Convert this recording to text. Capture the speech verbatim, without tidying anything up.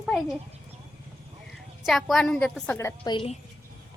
पाहिजे. चाकू आणून देतो सगळ्यात पहिले.